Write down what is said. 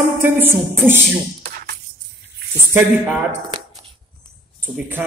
Something should push you to study hard to become.